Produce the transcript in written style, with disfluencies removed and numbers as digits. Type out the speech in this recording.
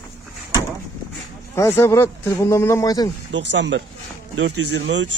Qaysi, брат, telefon nomerini ayting. 91 423.